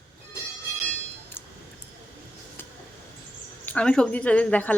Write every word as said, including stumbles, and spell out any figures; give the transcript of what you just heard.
আমি সবজিটা দেখালাম।